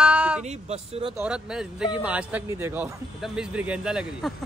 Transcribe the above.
इतनी बदसूरत औरत मैंने जिंदगी में आज तक नहीं देखा हूँ। एकदम मिस ब्रिगेंजा लग रही है।